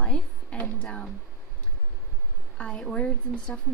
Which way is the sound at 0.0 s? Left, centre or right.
Centre.